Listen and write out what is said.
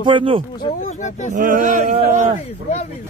Po jednu. Uzmete se, izvoli, izvoli.